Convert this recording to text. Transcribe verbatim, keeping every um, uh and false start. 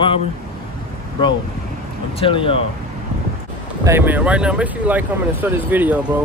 Robbery. Bro, I'm telling y'all. Hey, man, right now, make sure you like, comment, and share this video, bro.